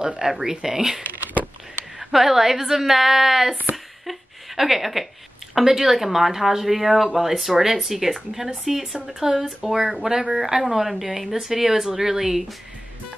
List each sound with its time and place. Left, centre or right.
0.4 s speech: centre
1.2 s a sound: right
2.0 s a woman's voice: centre
3.7 s a sound: centre
5.5 s a woman's voice: centre
9.0 s a woman's voice: centre